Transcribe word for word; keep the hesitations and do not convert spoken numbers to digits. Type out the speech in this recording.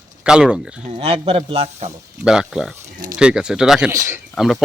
কালো রঙের। হ্যাঁ, একবারে ব্ল্যাক কালো। ব্ল্যাক কালার, ঠিক আছে, এটা রাখেন আমরা।